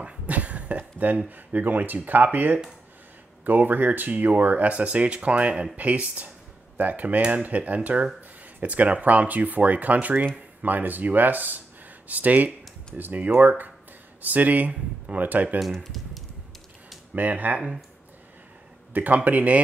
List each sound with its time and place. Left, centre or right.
0.0 s speech: right
15.8 s typing: centre
17.1 s speech: right
18.9 s speech: right